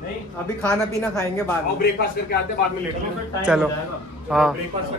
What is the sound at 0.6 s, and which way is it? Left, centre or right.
Speech, centre.